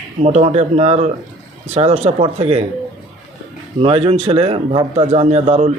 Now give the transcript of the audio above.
মোটামুটি আপনার 10:30টার পর থেকে 9 জন ছেলে ভাবতা জামিয়া দারুল।